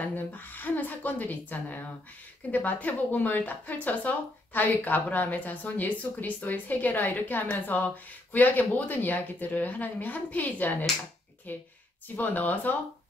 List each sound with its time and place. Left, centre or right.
0.0 s a woman's voice: left
12.2 s a woman's voice: left